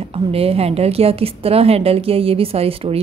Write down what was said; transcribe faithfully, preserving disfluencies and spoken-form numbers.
हमने हैंडल किया, किस तरह हैंडल किया, ये भी सारी स्टोरी।